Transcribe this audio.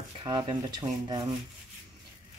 Cob in between them.